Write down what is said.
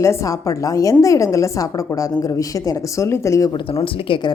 சாப்பிடலாம், எந்த இடங்களில் சாப்பிடக்கூடாதுங்கிற விஷயத்தை எனக்கு சொல்லி தெளிவுபடுத்தணும்னு சொல்லி கேட்குறாரு.